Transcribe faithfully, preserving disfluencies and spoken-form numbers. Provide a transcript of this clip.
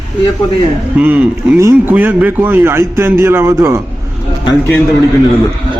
ಕುಯ್ಯಕ್ ಹೋದೆಯಾ? ಹ್ಮ್, ನೀನ್ ಕುಯ್ಯಕ್ ಬೇಕು ಐತೆ ಅಂದಿಯಲ್ಲ ಅವತ್ತು, ಅದಕ್ಕೆ ಅಂತ ಮಡಿಕೊಂಡಿರೋದು.